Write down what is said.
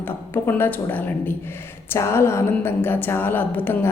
తప్పకుండా చూడాలండి. చాలా ఆనందంగా, చాలా అద్భుతంగా.